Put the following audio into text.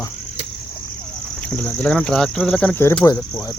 ഉണ്ടല്ലോ, ഇതിലങ്ങനെ ട്രാക്ടർ ഇതിലൊക്കെ കയറിപ്പോയത്.